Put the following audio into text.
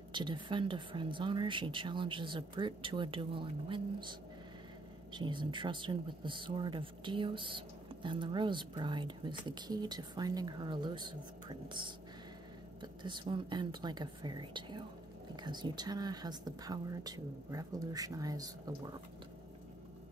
To defend a friend's honor, she challenges a brute to a duel and wins. She is entrusted with the sword of Dios and the Rose Bride, who is the key to finding her elusive prince. But this won't end like a fairy tale, because Utena has the power to revolutionize the world.